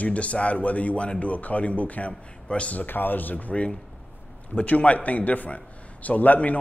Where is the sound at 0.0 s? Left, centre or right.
Left.